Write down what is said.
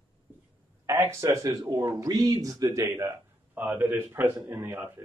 accesses or reads the data that is present in the object.